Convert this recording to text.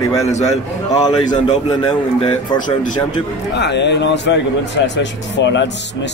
Well as well. All eyes on Dublin now in the first round of the championship. Yeah, you know, it's very good win today, especially with the four lads missed.